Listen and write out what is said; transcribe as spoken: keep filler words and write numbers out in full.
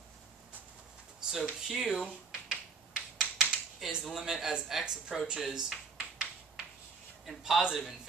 So Q is the limit as x approaches in positive infinity.